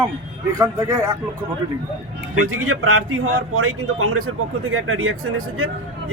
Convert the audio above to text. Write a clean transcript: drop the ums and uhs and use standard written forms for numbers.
এখান থেকে 1 লক্ষ ভোটে লিড। বলছি কি যে প্রার্থী হওয়ার পরেই কিন্তু কংগ্রেসের পক্ষ থেকে একটা রিয়াকশন এসেছে।